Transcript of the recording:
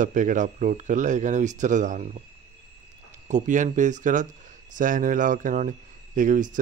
එකට අප්ලෝඩ් කරලා ඒ ගැන විස්තර දාන්න ඕන. Copy and paste කරත් සෑහෙන වෙලාවක් යනවනේ. ඒක විස්තර.